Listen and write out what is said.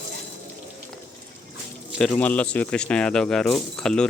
పెరుమల్ల శివకృష్ణ యాదవ్ గారు, కల్లూరు.